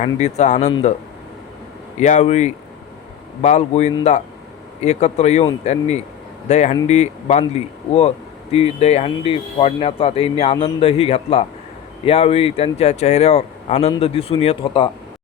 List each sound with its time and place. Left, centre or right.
0.2 s speech: left
2.0 s speech: left
6.5 s speech: left